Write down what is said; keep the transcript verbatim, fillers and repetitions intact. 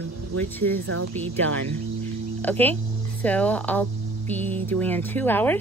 Which is I'll be done. Okay, so I'll be doing in two hours.